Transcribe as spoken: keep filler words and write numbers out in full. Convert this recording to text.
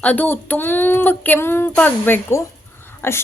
ಅದು ತುಂಬ ಕೆಂಪಾಗಬೇಕು. ಅಷ್ಟು.